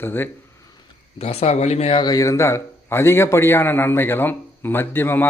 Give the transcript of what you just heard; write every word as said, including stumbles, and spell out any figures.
தசா வலிமையாக இருந்தால் அதிகப்படியான நன்மைகளும் மத்தியமமாக.